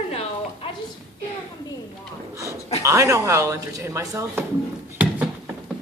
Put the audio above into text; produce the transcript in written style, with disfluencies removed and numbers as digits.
No, I just feel like I'm being watched. I know how I'll entertain myself.